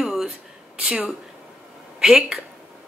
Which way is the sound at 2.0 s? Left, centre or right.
Centre.